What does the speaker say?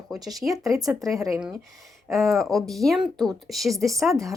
Хочеш, є 33 гривні. Об'єм тут 60.